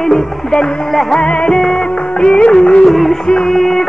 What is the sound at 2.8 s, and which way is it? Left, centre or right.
Music, centre.